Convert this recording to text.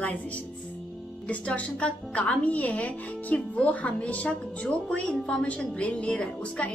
Distortion का काम ही ये है कि वो हमेशा जो कोई इंफॉर्मेशन ब्रेन ले रहा है उसका।